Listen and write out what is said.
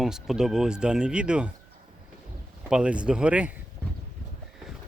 Вам сподобалось дане відео, палець догори.